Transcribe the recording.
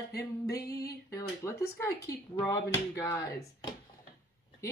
Him be. They're like, let this guy keep robbing you guys. He